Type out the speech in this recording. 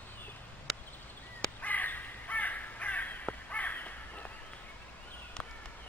(no speech)